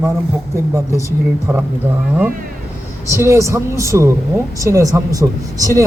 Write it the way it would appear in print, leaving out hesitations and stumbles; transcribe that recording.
많은 복된 밤 되시기를 바랍니다. 신의 삼수, 신의 삼수, 신의.